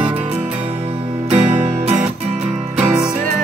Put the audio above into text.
(no speech)